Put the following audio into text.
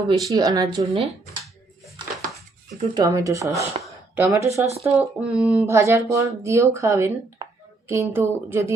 বেশি আনার জন্যে একটু tomato sauce. Tomato sauce তো ভাজার পর দিয়েও খাবেন, কিন্তু যদি